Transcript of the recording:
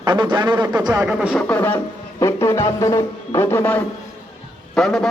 আমি জানিয়ে রাখতে চাই, আগামী শুক্রবার একটি নান্দনিক গতিময়। ধন্যবাদ।